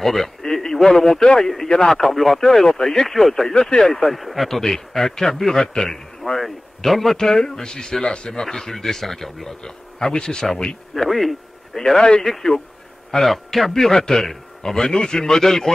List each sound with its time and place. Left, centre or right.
0.0 s speech: centre
2.4 s a man's voice: centre
7.2 s speech: centre
9.6 s speech: left
11.1 s speech: centre
12.2 s speech: centre
13.9 s a man's voice: left